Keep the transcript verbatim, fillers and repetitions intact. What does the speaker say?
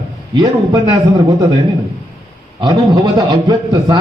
ಏನು ಉಪನ್ಯಾಸ ಅಂದ್ರೆ ಗೊತ್ತದ ನಿನಗೆ? ಅನುಭವದ ಅವ್ಯಕ್ತ.